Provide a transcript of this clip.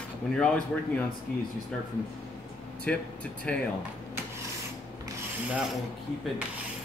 When you're always working on skis, you start from tip to tail, and that will keep it